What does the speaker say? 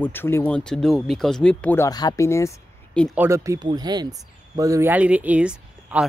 We truly want to do, because we put our happiness in other people's hands. But the reality is, our